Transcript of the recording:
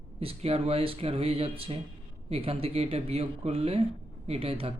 Square Y square হয়ে যাচ্ছে। এখান থেকে এটা বিয়োগ করলে এটাই থাকছে।